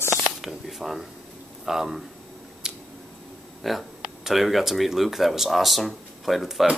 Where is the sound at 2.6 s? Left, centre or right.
Centre.